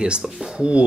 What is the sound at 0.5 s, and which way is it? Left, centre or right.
Speech, right.